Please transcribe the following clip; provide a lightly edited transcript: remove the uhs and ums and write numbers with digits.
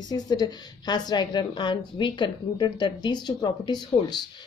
This is the Hasse diagram, and we concluded that these two properties holds.